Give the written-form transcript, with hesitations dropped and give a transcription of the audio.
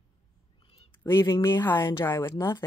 Leaving me high and dry with nothing.